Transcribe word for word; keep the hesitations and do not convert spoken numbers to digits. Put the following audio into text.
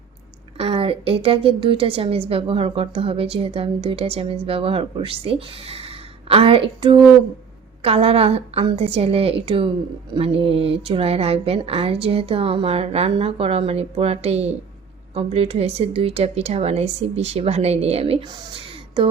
আর এটাকে দুইটা চামচ ব্যবহার করতে হবে, যেহেতু আমি দুইটা চামচ ব্যবহার করছি। আর একটু কালার আনতে চাইলে একটু মানে চুলায় রাখবেন। আর যেহেতু আমার রান্না করা মানে পোড়াটাই কমপ্লিট হয়েছে, দুইটা পিঠা বানাইছি, বেশি বানাইনি আমি। তো।